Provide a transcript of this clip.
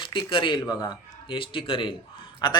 Sticker येईल बघा, हे स्टिकर येईल. आता.